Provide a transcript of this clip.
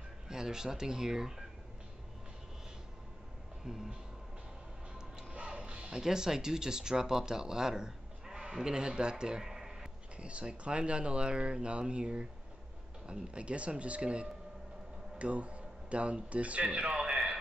Yeah, there's nothing here. I guess I do just drop off that ladder. I'm going to head back there. Okay, so I climbed down the ladder, now I'm here. I guess I'm just going to go down this way.